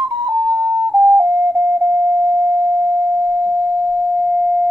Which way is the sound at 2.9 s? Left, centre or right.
Right.